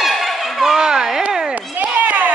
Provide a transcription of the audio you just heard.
Good boy, yeah.